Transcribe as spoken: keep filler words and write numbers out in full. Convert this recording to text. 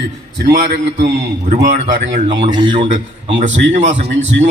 Cinema രംഗത്തും ഒരുപാട് താരങ്ങൾ നമ്മുടെ മുന്നിലുണ്ട്. നമ്മുടെ ശ്രീനിവാസൻ, മീൻ ശ്രീനിവാസൻ.